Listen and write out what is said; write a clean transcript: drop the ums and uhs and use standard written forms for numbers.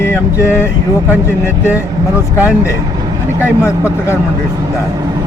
आमचे युवकांचे नेते मनोज कायंदे आणि काही पत्रकार मंडळीसुद्धा.